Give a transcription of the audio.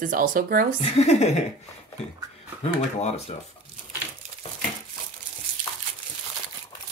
Is also gross. I don't like a lot of stuff.